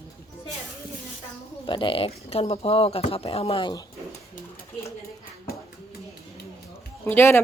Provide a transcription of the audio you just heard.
แซ่บอยู่นี่นะตำมะฮุ่ง ปลาแดก คันบ่พอก็เข้าไปเอาใหม่ นี่เด้อ